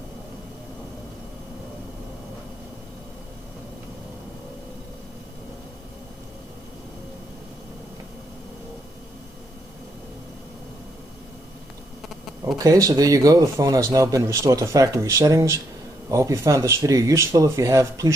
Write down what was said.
Okay, so there you go. The phone has now been restored to factory settings. I hope you found this video useful. If you have, please